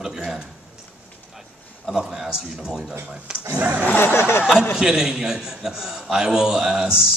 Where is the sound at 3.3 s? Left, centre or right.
Centre.